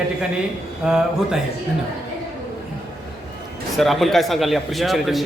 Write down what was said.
ठिकाणी होत आहे. धन्यवाद. सर, आपण काय सांगाल या प्रशिक्षणाच्या?